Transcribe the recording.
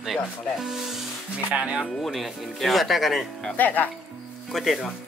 นี่ ยอดของแท้ มีค่าเนี่ย โอ้ นี่เอ็นแก้ว ยอดได้กันนี่ ครับ แต่กะ ก๋วยเตี๋ยวเหรอ